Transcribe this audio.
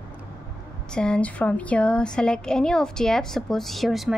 Then from here, select any of the apps. Suppose here's my